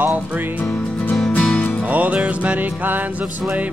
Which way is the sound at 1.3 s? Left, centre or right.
Centre.